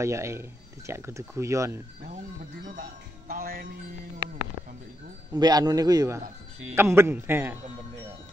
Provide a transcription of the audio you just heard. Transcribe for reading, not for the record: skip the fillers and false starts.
Koyoke dijak kudu guyon. Lah wong bendino tak taleni ngono sampe iku. Mbek anu niku ya, Pak. Kemben. Kembene ya.